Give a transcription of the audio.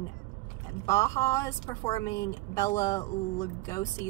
Baja is performing Bela Lugosi.